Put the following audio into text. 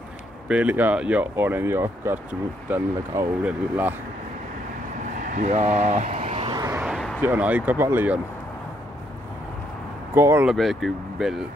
Peliä jo olen jo katsonut tällä kaudella. Ja se on aika paljon. 30.